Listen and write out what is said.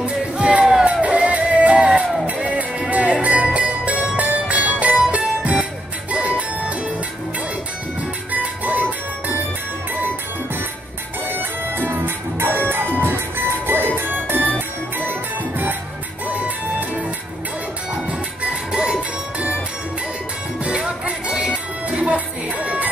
Eu acredito que você.